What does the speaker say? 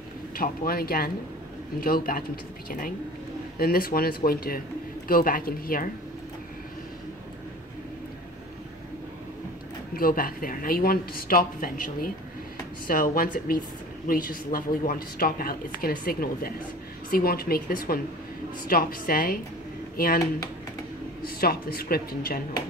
Top one again, and go back into the beginning. Then this one is going to go back in here, and go back there. Now you want it to stop eventually, so once it reaches the level you want to stop out, it's going to signal this. So you want to make this one stop say, and stop the script in general.